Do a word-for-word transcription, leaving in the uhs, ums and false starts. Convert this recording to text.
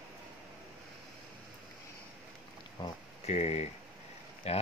Oke. Ya.